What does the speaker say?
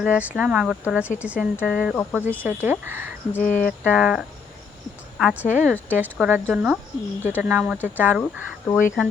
চলে আসলাম আগরতলা সিটি সেন্টারের অপোজিট সাইডে যে একটা আছে টেস্ট করার জন্য, যেটার নাম হচ্ছে চারু। তো ওইখান।